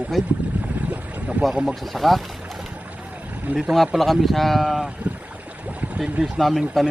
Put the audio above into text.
Bukid. Kapwa ako magsasaka. Nandito nga pala kami sa 10 days naming tanim.